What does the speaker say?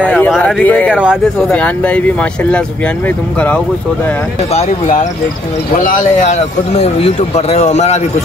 हमारा भी कोई करवा दे सौदा। सुफियान भाई भी माशाल्लाह, सुफियान भाई तुम कराओ कोई सौदा यार। व्यापारी बुला रहा, देखते हैं। बुला ले यार, खुद में यूट्यूब पर रहे हो, हमारा भी कुछ।